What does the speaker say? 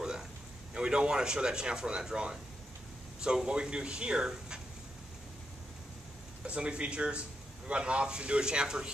That. And we don't want to show that chamfer on that drawing. So what we can do here, assembly features, we've got an option to do a chamfer.